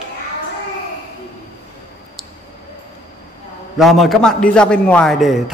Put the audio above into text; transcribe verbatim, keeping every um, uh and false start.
Giờ mời các bạn đi ra bên ngoài để.